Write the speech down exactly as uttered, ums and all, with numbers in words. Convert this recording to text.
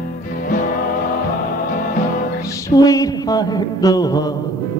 Sweetheart, the love.